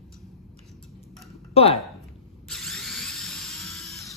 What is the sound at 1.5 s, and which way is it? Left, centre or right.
Speech, centre.